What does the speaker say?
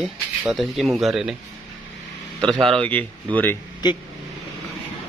Batas iki munggah rene. Terus karo iki dhuwure. Kik.